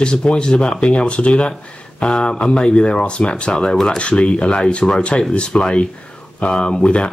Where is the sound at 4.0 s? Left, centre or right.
Left.